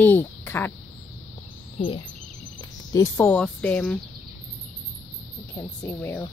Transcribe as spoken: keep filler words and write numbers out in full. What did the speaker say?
Cut here. These four of them. You can see well.